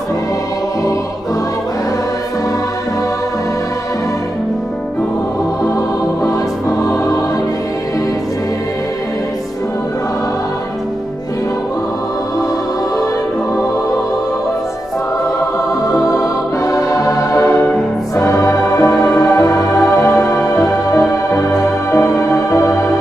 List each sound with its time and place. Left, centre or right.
16.6 s music: left